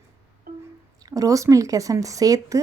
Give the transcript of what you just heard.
Rose milk essence சேர்த்து.